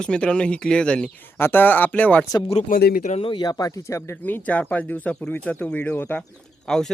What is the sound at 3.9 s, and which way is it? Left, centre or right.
Speech, left.